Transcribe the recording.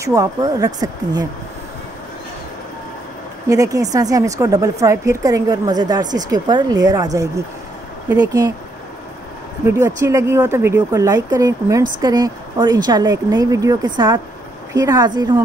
आप रख सकती हैं। ये देखें, इस तरह से हम इसको डबल फ्राई फिर करेंगे और मज़ेदार सी इसके ऊपर लेयर आ जाएगी। ये देखें, वीडियो अच्छी लगी हो तो वीडियो को लाइक करें, कमेंट्स करें और इंशाल्लाह एक नई वीडियो के साथ फिर हाज़िर होंगे।